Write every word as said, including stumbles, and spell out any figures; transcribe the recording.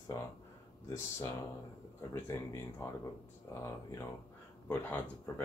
uh, this uh, everything being thought about, uh, you know, about how to prevent.